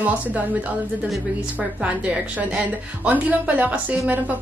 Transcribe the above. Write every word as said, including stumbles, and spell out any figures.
I'm also done with all of the deliveries for Plant Direction, and onti lang pala kasi meron pa.